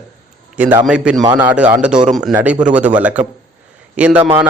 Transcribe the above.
இந்த அமைப்பின் மாநாடு ஆண்டுதோறும் நடைபெறுவது வழக்கம். இந்த மாநாடு.